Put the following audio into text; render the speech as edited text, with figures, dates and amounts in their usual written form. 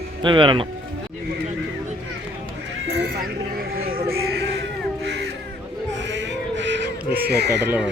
ഞാൻ വരണം. കടല.